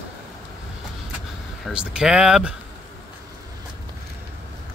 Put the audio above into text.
Here's the cab.